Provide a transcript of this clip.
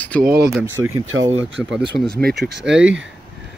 To all of them, so you can tell, for example, this one is matrix A.